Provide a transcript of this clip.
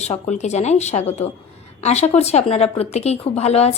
সকলকে জানাই স্বাগত। আশা করছি আপনারা প্রত্যেকেই খুব ভালো আছেন।